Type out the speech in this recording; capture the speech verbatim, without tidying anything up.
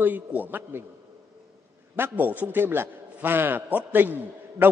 Của mắt mình. Bác bổ sung thêm là và có tình.